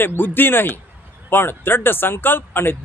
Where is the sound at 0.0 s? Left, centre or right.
Left.